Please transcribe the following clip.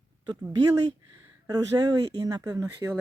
Тут білий, рожевий і, напевно, фіолетовий.